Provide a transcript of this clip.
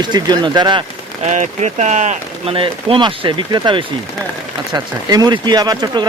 বৃষ্টির জন্য যারা ক্রেতা মানে কম আসছে, বিক্রেতা বেশি। আচ্ছা আচ্ছা, এই মরিচ কি আবার চট্টগ্রাম?